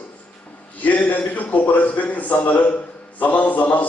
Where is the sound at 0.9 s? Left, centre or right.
Left.